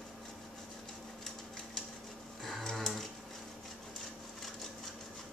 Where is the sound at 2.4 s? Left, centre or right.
Centre.